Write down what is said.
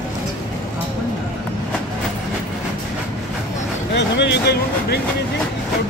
Hey, Samir, you guys want to drink anything?